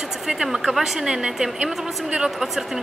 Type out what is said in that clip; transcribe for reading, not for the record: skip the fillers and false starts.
שצפיתם, מקווה שנהנתם. אם אתם רוצים לראות עוד סרטונים.